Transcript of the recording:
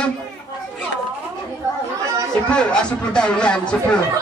Sipu, Sipu daw yan, Sipu.